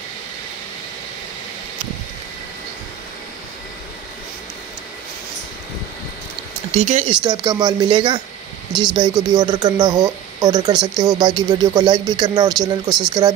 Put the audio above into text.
ठीक है, इस टाइप का माल मिलेगा। जिस भाई को भी ऑर्डर करना हो ऑर्डर कर सकते हो। बाकी वीडियो को लाइक भी करना और चैनल को सब्सक्राइब।